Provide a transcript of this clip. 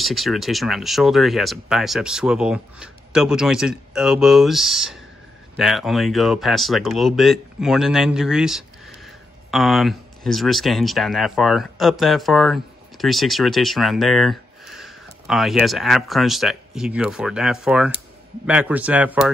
360 rotation around the shoulder. He has a bicep swivel, double jointed elbows that only go past like a little bit more than 90 degrees. His wrist can hinge down that far, up that far, 360 rotation around there. He has an ab crunch that he can go forward that far, backwards that far.